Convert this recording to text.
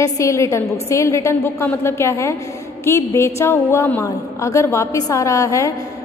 Sale return book. Sale return book का मतलब क्या है कि बेचा हुआ माल अगर वापस आ रहा है।